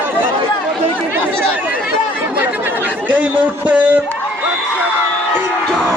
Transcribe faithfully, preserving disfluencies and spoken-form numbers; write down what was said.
এই মুহূর্তে।